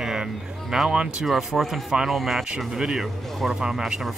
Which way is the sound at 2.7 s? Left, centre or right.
Centre.